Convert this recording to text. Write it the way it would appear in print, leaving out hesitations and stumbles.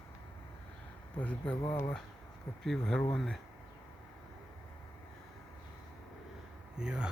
Позбивала по пів грони.